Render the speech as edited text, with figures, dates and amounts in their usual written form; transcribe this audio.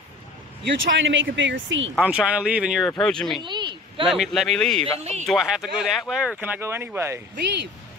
You're trying to make a bigger scene. I'm trying to leave and you're approaching me. Then leave. Go. Let me leave. Then leave. Do I have to go that way or can I go anyway? Leave.